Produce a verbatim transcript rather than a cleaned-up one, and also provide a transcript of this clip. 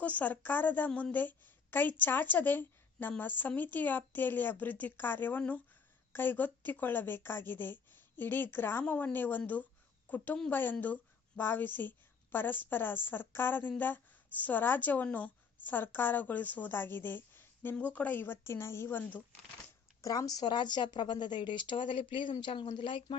ಸರ್ಕಾರದ ಮುಂದೆ ಕೈ ಚಾಚದೆ ನಮ್ಮ ಸಮಿತಿ ವ್ಯಾಪ್ತಿಯಲ್ಲಿ ಅಭಿವೃದ್ಧಿ ಕಾರ್ಯವನ್ನು ಕೈಗೆತ್ತಿಕೊಳ್ಳಬೇಕಾಗಿದೆ. ಇಡೀ ಗ್ರಾಮವನ್ನೇ ಒಂದು ಕುಟುಂಬ ಎಂದು ಭಾವಿಸಿ ಪರಸ್ಪರ ಸರ್ಕಾರದಿಂದ ಸ್ವರಾಜ್ಯವನ್ನು ಸಾಕಾರಗೊಳಿಸುವುದಾಗಿದೆ. ನಿಮಗೂ ಕೂಡ ಇವತ್ತಿನ ಈ ಒಂದು ಗ್ರಾಮ ಸ್ವರಾಜ್ಯ ಪ್ರಬಂಧದ ವಿಡಿಯೋ ಇಷ್ಟವಾದಲ್ಲಿ ಪ್ಲೀಸ್ ನಮ್ಮ ಚಾನಲ್ಗೊಂದು ಲೈಕ್ ಮಾಡಿ.